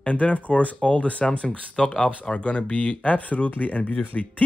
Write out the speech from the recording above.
And then of course, all the Samsung stock apps are gonna be absolutely and beautifully